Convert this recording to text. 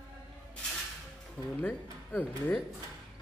Ole, ole.